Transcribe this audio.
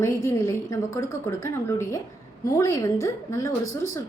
அமைதி நிலை நம்ம கொடுக்க கொடுக்க நம்மளுடைய மூளை வந்து நல்ல ஒரு சுறுசுறுப்பு.